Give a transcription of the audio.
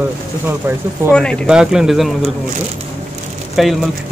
Seasonal price 490. பேக்லையும் design வந்துருக்கு உங்களுக்கு. கையில் மேல்.